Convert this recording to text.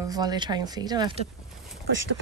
While they try and feed, I'll have to push the